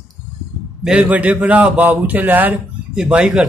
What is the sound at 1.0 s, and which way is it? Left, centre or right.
Speech, centre.